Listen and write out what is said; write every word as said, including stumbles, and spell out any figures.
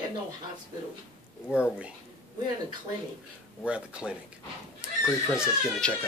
At no hospital. Where are we? We're at a clinic. We're at the clinic. Pretty Princess getting a checkup.